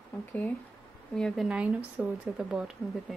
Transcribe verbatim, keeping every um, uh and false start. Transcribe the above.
Okay, we have the Nine of Swords at the bottom of the deck.